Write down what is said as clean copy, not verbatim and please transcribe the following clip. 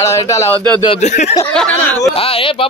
పెట్టాలా? వద్దు వద్దు వద్దు. ఏ.